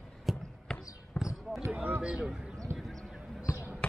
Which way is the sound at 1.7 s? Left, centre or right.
Right.